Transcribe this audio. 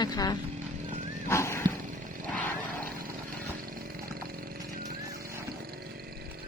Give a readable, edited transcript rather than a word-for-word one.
นะคะ